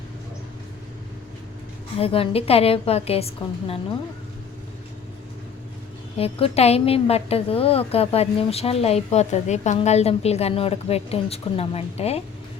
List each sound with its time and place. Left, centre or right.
2.0 s a woman's voice: left
6.1 s a woman's voice: left